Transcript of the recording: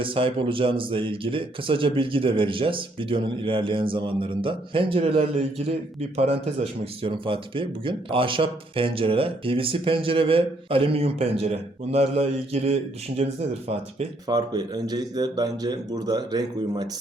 Sahip olacağınızla ilgili kısaca bilgi de vereceğiz videonun ilerleyen zamanlarında. Pencerelerle ilgili bir parantez açmak istiyorum Fatih Bey bugün. Ahşap pencereler, PVC pencere ve alüminyum pencere. Bunlarla ilgili düşünceniz nedir Fatih Bey? Faruk Bey, öncelikle bence burada renk uyumu.